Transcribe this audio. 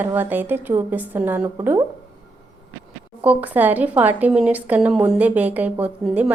తర్వాత అయితే చూపిస్తున్నాను. ఇప్పుడు ఒక్కొక్కసారి 40 మినిట్స్ కన్నా ముందే బేక్ అయిపోతుంది.